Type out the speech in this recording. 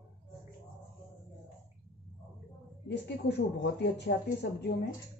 जिसकी खुशबू बहुत ही अच्छी आती है सब्जियों में।